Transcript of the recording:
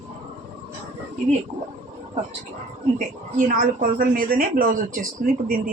ఇది ఎక్కువ ఖర్చుకి. అంతే, ఈ 4 కొలతల మీదనే బ్లౌజ్ వచ్చేస్తుంది. ఇప్పుడు దీన్ని.